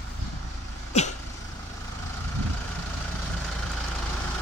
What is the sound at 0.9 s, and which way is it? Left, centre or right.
Vehicle, centre.